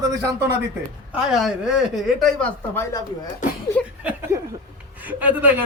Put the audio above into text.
সান্ত্বনা দিতে। হায় হায় রে, এটাই বাস্তব। I love you. হ্যাঁ। এত দেখেন।